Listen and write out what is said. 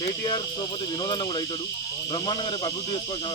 కేటీఆర్ సోపతి వినోదన్న కూడా అవుతాడు. బ్రహ్మాండంగా రేపు అభివృద్ధి చేసుకోవాల్సిన.